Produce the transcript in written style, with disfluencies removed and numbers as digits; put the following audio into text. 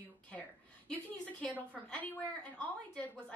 Care. You can use a candle from anywhere, and all I did was